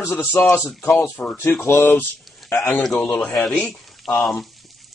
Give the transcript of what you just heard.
Of the sauce, it calls for 2 cloves. I'm going to go a little heavy.